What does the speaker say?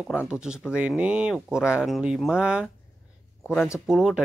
Ukuran 7 seperti ini, ukuran 5, ukuran 10, dan